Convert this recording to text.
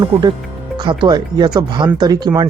कुठे खातोय याचं भान तरी किमान.